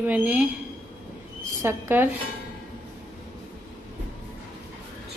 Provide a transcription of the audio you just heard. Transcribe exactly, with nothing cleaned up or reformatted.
मैंने शक्कर।